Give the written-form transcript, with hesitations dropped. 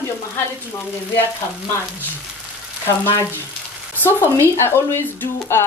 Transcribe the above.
Ndio mahali tunaongezea kamaji. Kamaji. So for me, I always do.